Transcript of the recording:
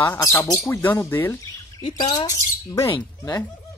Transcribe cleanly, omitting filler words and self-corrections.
Acabou cuidando dele e tá bem, né?